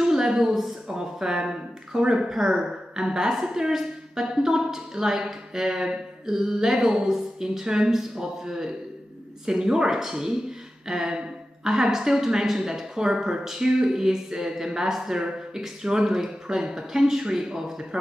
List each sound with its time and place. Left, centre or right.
0.0 s a woman's voice: centre